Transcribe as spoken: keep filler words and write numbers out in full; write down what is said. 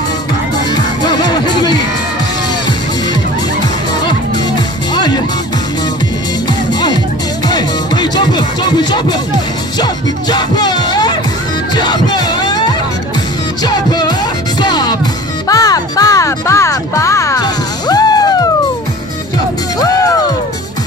자, 바로 헤드뱅잉. 아, 아, 예. 아, 에이, 에이, 점프, 점프, 점프, 점프, 점프, 점프, 점프, stop. 빠, 빠, 빠, 빠. 우! 우!